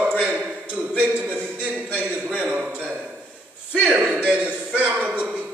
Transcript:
Threatened to evict him if he didn't pay his rent on time. Fearing that his family would be